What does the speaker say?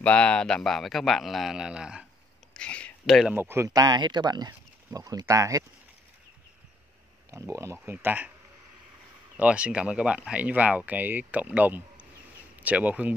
Và đảm bảo với các bạn là đây là mộc hương ta hết các bạn nhé. Mộc hương ta hết. Toàn bộ là mộc hương ta. Rồi, xin cảm ơn các bạn. Hãy vào cái cộng đồng chợ mộc hương.